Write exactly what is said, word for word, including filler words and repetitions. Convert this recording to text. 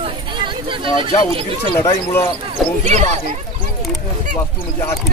ज्या उदगीरच्या लढाईमुळं पोहोचलेला आहे तो ऐतिहासिक वास्तू म्हणजे हा किल्ला.